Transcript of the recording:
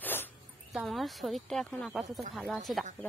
তো আমার শরীরটা এখন আপাতত ভালো আছে, ডাক্তার।